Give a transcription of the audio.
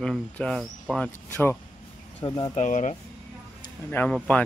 3, 4, 5, 6, 6 દાંતાવાળા અને આમાં 5.